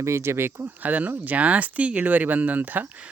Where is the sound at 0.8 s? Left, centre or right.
Right.